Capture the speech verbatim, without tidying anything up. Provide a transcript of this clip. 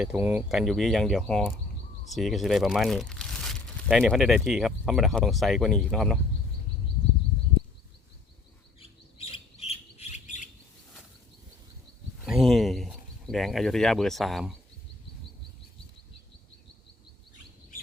ถุงกันยูวีอย่างเดียวห่อ สีก็สิได้ประมาณนี้ แต่เนี่ยพันได้ได้ที่ครับธรรมดาเขาต้องใส่กว่านี้อีกนะครับเนาะ นี่แดงอยุธยาเบอร์สาม